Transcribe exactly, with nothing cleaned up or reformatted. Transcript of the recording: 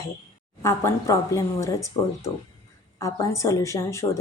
आपण प्रॉब्लेमवरच बोलतो, आपण सोल्युशन शोधत.